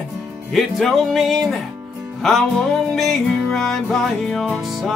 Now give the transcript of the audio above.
It don't mean that I won't be right by your side.